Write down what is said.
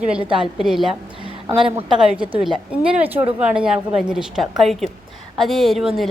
വലിയ താല്പര്യമില്ല, അങ്ങനെ മുട്ട കഴിക്കത്തുമില്ല. ഇങ്ങനെ വെച്ച് കൊടുക്കുകയാണെങ്കിൽ ആൾക്ക് ഭയങ്കര ഇഷ്ടമാണ്, കഴിക്കും. അധികം എരിവൊന്നുമില്ല.